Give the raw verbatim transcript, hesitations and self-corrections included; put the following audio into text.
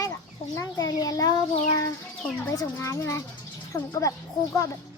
ผมตั้งใจเรียนแล้วเพราะว่าผมไปส่งงานใช่ไหมผมก็แบบครูก็แบบ